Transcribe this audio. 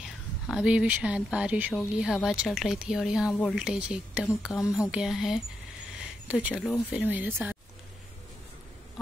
अभी भी शायद बारिश होगी, हवा चल रही थी और यहाँ वोल्टेज एकदम कम हो गया है। तो चलो फिर मेरे साथ।